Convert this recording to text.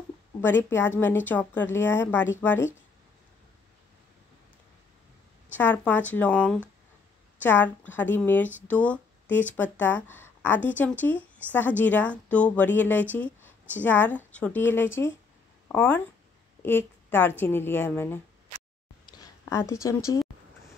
बड़े प्याज मैंने चॉप कर लिया है बारीक बारीक। 4-5 लौंग, 4 हरी मिर्च, 2 तेज पत्ता, आधी चमची शाहजीरा, 2 बड़ी इलायची, 4 छोटी इलायची और 1 दालचीनी लिया है मैंने। आधी चमची।